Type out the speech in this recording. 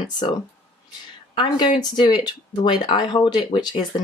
Pencil. I'm going to do it the way that I hold it, which is the